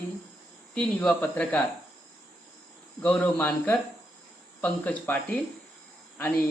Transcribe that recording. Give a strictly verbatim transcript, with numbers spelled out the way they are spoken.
तीन युवा पत्रकार गौरव मानकर, पंकज पाटील आणि.